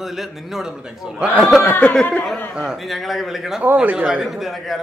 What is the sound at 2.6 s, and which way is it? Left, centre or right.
Speech, centre.